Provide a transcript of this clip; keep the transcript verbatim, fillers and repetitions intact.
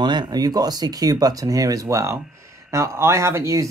On it. And you've got a C Q button here as well. Now, I haven't used